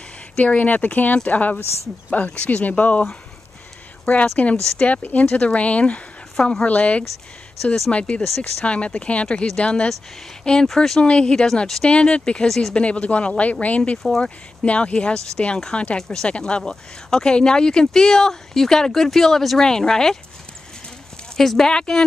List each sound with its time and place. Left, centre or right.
0.4 s speech: left
6.3 s speech: centre
6.6 s speech: left
7.6 s speech: centre
7.9 s speech: left; by 11.0 s centre
11.0 s speech: left
11.6 s speech: centre
11.9 s speech: centre
12.4 s speech: centre
12.7 s speech: left
16.0 s speech: centre
21.4 s speech: centre